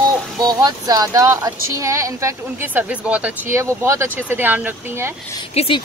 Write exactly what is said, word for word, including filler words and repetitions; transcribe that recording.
बहुत ज़्यादा अच्छी हैं। इनफैक्ट उनकी सर्विस बहुत अच्छी है, वो बहुत अच्छे से ध्यान रखती हैं किसी।